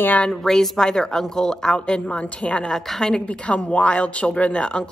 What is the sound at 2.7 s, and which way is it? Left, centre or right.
Speech, centre.